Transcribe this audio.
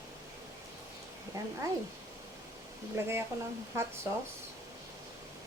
Yan ay. Maglagay ako ng hot sauce.